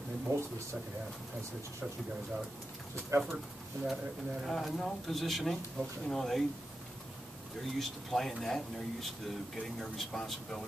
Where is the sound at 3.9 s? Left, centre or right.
Centre.